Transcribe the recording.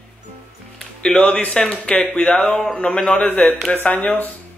Y luego dicen que cuidado, no menores de 3 años.